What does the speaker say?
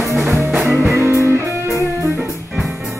(no speech)